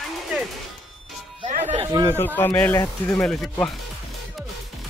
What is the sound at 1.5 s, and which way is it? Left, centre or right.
Music, right.